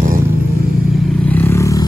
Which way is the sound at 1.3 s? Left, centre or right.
Centre.